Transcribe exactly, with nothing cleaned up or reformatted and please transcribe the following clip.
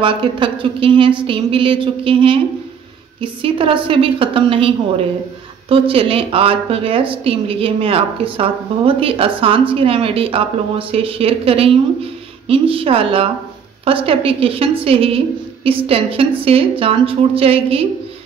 के थक चुकी हैं, स्टीम भी ले चुके हैं, किसी तरह से भी ख़त्म नहीं हो रहे। तो चलें आज बग़ैर स्टीम लिए मैं आपके साथ बहुत ही आसान सी रेमेडी आप लोगों से शेयर कर रही हूँ। इंशाअल्लाह फ़र्स्ट एप्लीकेशन से ही इस टेंशन से जान छूट जाएगी।